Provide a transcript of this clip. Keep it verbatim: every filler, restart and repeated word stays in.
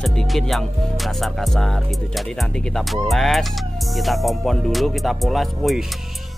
Sedikit yang kasar-kasar gitu. Jadi nanti kita poles, kita kompon dulu, kita poles, wih.